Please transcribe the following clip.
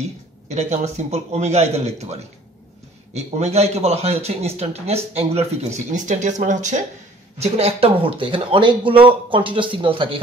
এটাকে আমরা simple omega আইতে লিখতে পারি। এই ওমেগা আইকে বলা হয় হচ্ছে instantaneous angular frequency. Instantaneous মানে হচ্ছে যে কোনো একটা মুহূর্তে, এখানে অনেকগুলো কন্টিনিউয়াস সিগন্যাল থাকে।